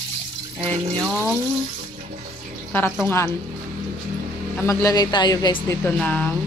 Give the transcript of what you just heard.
Ayan yung karatungan. Maglagay tayo guys dito ng